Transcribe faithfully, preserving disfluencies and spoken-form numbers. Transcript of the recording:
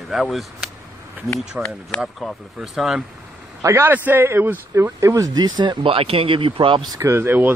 That was me trying to drive a car for the first time. I gotta say, it was it, it was decent, but I can't give you props because it wasn't.